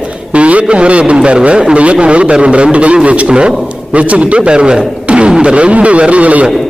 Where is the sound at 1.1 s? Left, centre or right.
Right.